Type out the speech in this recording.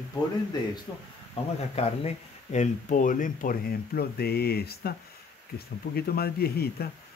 El polen de esto, vamos a sacarle el polen, por ejemplo, de esta, que está un poquito más viejita.